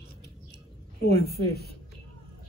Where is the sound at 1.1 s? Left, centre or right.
Left.